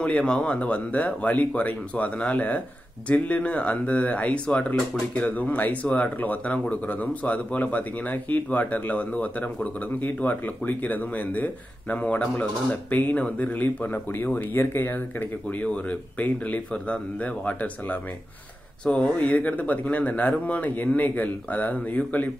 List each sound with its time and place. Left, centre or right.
0.0 s speech: centre